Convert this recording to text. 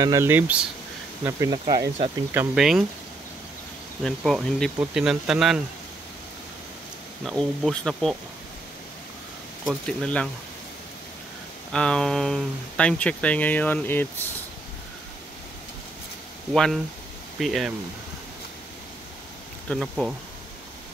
Banana leaves na pinakain sa ating kambing. Yan po, hindi po tinantanan. Naubos na po. Konti na lang. Time check tayo ngayon, it's 1 p.m. Ito na po.